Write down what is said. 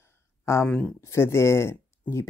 for their new